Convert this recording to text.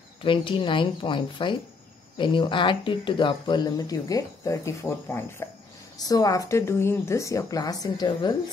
29.5. When you add it to the upper limit, you get 34.5. So after doing this, your class intervals